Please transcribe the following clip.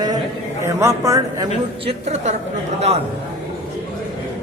એમાં પણ એમનું ચિત્ર તરફનું પ્રદાન.